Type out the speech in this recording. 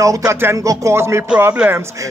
Out of 10 go cause me problems.